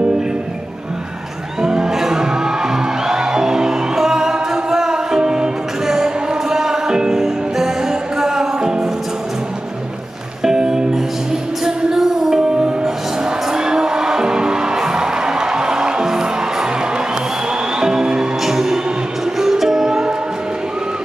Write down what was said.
Bras de bois, de clés en doigts, des corps pourtant. Agite-nous, agite-moi.